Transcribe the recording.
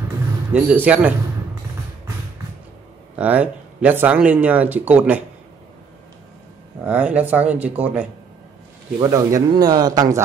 Nhấn giữ set này. Đấy, led sáng lên chữ cột này. Đấy, led sáng lên chữ cột này. Thì bắt đầu nhấn tăng giảm.